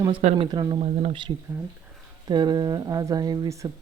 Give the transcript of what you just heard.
नमस्कार मित्रांनो, माझं नाव श्रीकांत. तर आज आहे 20.